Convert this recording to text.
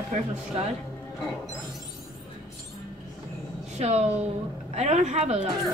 Purple squad. So I don't have a lot of